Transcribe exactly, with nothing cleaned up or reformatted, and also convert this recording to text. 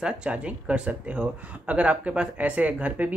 साथ चार्जिंग कर सकते हो। अगर आपके पास ऐसे घर पे भी।